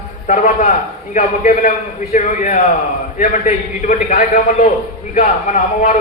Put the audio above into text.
తర్వాత ఇంకా ముఖ్యమైన విషయం ఏమంటే ఇటువంటి కార్యక్రమాల్లో ఇంకా మన అమ్మవారు.